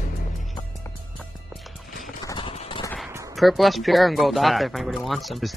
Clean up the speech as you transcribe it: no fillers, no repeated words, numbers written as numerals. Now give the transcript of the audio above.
Purple SPR and gold out there if anybody wants them.